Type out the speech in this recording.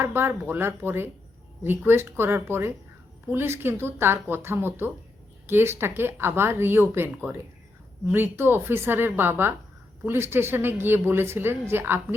বারবার বলার পরে, রিকোয়েস্ট করার পরে পুলিশ কিন্তু তার কথা মতো কেসটাকে আবার রিওপেন করে। মৃত অফিসারের বাবা পুলিশ স্টেশনে গিয়ে বলেছিলেন যে আপনি